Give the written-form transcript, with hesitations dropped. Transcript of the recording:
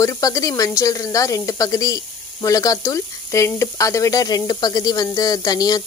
ஒரு பகுதி மஞ்சள் இருந்தால் 2 பகுதி மிளகாத்தூள், அதை விட 2 பகுதி வந்து தனியா.